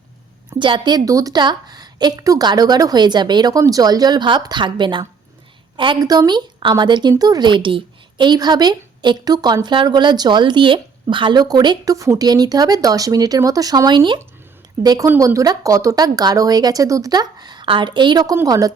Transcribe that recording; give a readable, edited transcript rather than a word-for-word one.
যাতে দুধটা একটু গাঢ় গাঢ় হয়ে যাবে, এরকম জল জল ভাব থাকবে না। একদমই আমাদের কিন্তু রেডি। এইভাবে একটু কর্নফ্লাওয়ার গোলা জল দিয়ে ভালো করে একটু ফুটিয়ে নিতে হবে 10 মিনিটের মতো সময় নিয়ে। দেখুন বন্ধুরা, কতটা গাঢ় হয়ে গেছে দুধটা। আর এই রকম ঘনত্ব।